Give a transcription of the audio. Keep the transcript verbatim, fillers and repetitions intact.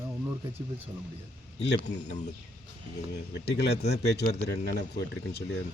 இன்னொரு கட்சி பற்றி சொல்ல முடியாது. இல்லை, நம்ம வெற்றி கழகத்தை தான் பேச்சுவார்த்தை ரெண்டு நாளாக போயிட்டுருக்குன்னு சொல்லி.